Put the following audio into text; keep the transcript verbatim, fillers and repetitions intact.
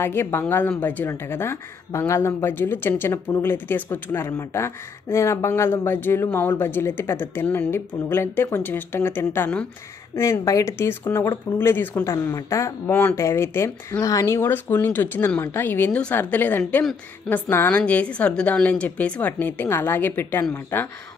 అలాగే బంగాళదుంప బజ్జీలు ఉంటాయి కదా, బంగాళదుంప బజ్జీలు చిన్న చిన్న పునుగులు అయితే తీసుకొచ్చుకున్నారనమాట. నేను ఆ బంగాళదుంప బజ్జీలు మామూలు బజ్జీలు అయితే పెద్ద తినండి, పునుగులు అయితే కొంచెం ఇష్టంగా తింటాను. నేను బయట తీసుకున్నా కూడా పునుగులే తీసుకుంటాను అనమాట, బాగుంటాయి అవి అయితే. ఇంకా హనీ కూడా స్కూల్ నుంచి వచ్చిందనమాట. ఇవి ఎందుకు సర్దలేదంటే ఇంకా స్నానం చేసి సర్దుదాంలే అని చెప్పేసి వాటిని అయితే ఇంకా అలాగే పెట్టాను అనమాట.